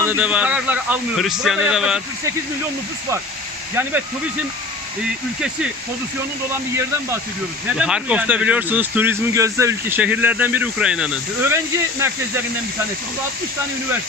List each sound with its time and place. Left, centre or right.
0.0 s speech: centre
7.8 s speech: centre